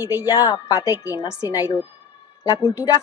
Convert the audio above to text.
Ideia batekin hasi nahi dut. La cultura.